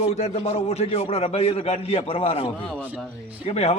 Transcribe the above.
ઉતારે તમારો ઓઠે ગયો, આપણા રબારીએ તો ગાડી લીયા પરવારા કે ભાઈ.